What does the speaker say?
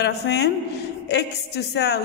طرفين x تساوي.